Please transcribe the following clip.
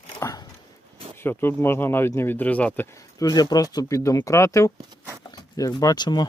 Все, тут можна навіть не відрізати. Тут я просто піддомкратив, як бачимо.